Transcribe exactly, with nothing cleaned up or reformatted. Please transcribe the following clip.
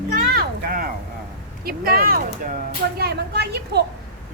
เก้า เก้าอ่า ยี่สิบเก้า จะ ส่วนใหญ่มันก็ยี่สิบหก